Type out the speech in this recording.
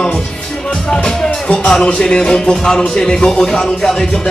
Faut allonger les ronds pour allonger l'ego au talon carré dur.